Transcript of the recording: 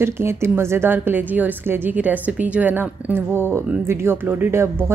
की इतनी मज़ेदार कलेजी, और इस कलेजी की रेसिपी जो है ना वो वीडियो अपलोडेड है, बहुत।